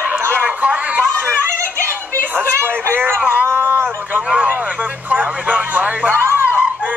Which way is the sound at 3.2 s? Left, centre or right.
Right.